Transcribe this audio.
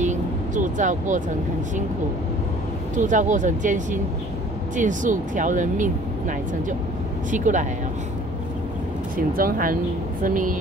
铸造过程很辛苦，铸造过程艰辛，尽数条人命乃成就，死过来哦。请中韩生命。